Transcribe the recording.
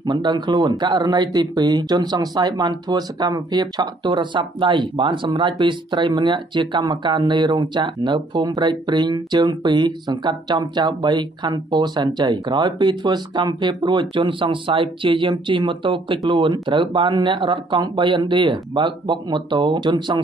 មិនដឹងខ្លួន។ ករណីទី2 ជនសង្ស័យបានធ្វើសកម្មភាពឆក់ទូរស័ព្ទដៃបានសម្រេចពីស្ត្រីម្នាក់ជាកម្មការិនីរោងចក្រនៅភូមិព្រែកព្រីងជើង2 សង្កាត់ចោមចៅ3 ខណ្ឌពោធិ៍សែនជ័យ។ ក្រោយពីធ្វើសកម្មភាពរួច ជនសង្ស័យព្យាយាមជិះម៉ូតូគេចខ្លួន ត្រូវបានអ្នករត់កង់3ឥណ្ឌាបើកបុកម៉ូតូជនសង្